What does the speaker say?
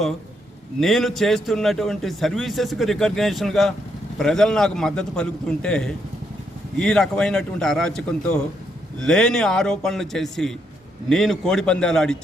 నేను చేస్తున్నటువంటి సర్వీసెస్కి రికగ్నేషన్గా ప్రజలు నాకు మద్దతు పలుకుతుంటే ఈ రకమైనటువంటి అరాచకంతో లేని ఆరోపణలు చేసి నేను కోడి పందాలు ఆడించాను.